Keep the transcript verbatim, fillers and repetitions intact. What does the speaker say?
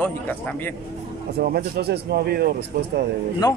Lógicas también. Hasta el momento entonces no ha habido respuesta de... No.